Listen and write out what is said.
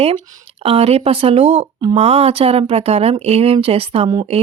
రేపసలు మా ఆచారం ప్రకారం ఏమేం చేస్తాము?